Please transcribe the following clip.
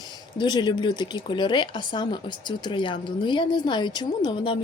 Дуже люблю такі кольори, а саме ось цю троянду. Ну, я не знаю чому, але вона